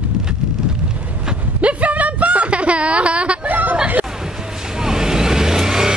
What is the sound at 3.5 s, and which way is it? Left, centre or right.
Chatter, right.